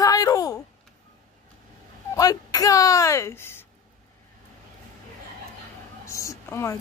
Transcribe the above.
Title! Oh my gosh! Oh my.